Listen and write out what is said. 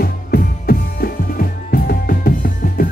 (no speech)